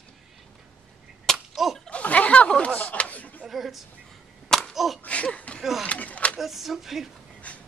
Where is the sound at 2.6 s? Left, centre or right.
Left.